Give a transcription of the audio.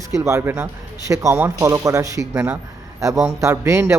Skill বাড়বে না, সে command follow করা শিখবে না এবং তার ব্রেন।